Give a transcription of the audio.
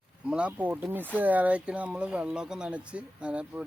നമ്മൾ ആ pot mix തയ്യാറാക്കി നമ്മൾ വെള്ളമൊക്കെ നനച്ച്.